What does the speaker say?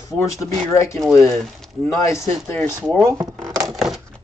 Forced to be reckoned with. Nice hit there, Swirl.